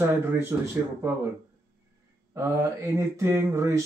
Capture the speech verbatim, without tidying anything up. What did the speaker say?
Side raised to the zero power. Uh, anything raised.